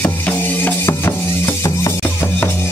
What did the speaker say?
(no speech)